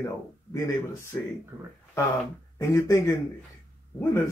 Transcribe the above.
Being able to see. Correct. And you're thinking, when is